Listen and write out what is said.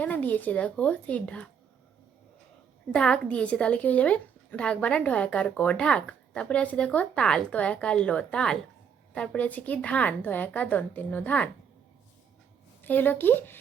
এখানে দিয়েছে দেখো সেই ঢাক দিয়েছে, তাহলে কি হয়ে যাবে? ঢাক বানান ঢয়াকার ক ঢাক। তারপরে আছে দেখো তাল, তো একার ল তাল। তারপরে আছে কি ধান, ধয়াকার দন্তেন্ন ধান। এগুলো কি?